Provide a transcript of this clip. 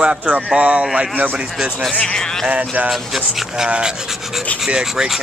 After a ball like nobody's business and just be a great.